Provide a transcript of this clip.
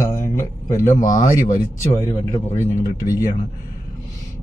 സാധനങ്ങൾ ഇപ്പോൾ എല്ലാം വാരി വലിച്ചു വാരി വണ്ടിയുടെ പുറകെ ഞങ്ങൾ ഇട്ടിരിക്കുകയാണ്.